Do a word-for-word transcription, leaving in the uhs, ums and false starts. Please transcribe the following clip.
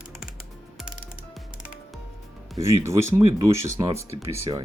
Від восьми до шістнадцяти P C I.